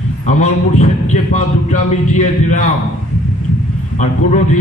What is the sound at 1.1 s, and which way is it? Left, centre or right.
A man's voice, left.